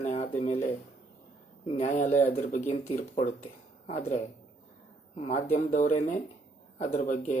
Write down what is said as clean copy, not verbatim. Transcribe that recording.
ಆದ ಮೇಲೆ ನ್ಯಾಯಾಲಯ ಅದ್ರ ಬಗ್ಗೆ ತೀರ್ಪು ಕೊಡುತ್ತೆ. ಆದರೆ ಮಾಧ್ಯಮದವರೇ ಅದ್ರ ಬಗ್ಗೆ.